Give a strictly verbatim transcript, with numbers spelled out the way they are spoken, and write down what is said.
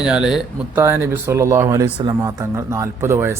കഴിഞ്ഞാൽ മുത്തായ നബി സല്ലല്ലാഹു അലൈഹി വസല്ലമ തങ്ങൾ നാൽപ്പത് വയസ്സ്.